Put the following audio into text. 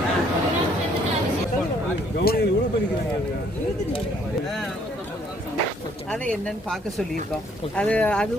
அதை என்னன்னு பார்க்க சொல்லியிருக்கோம். அது.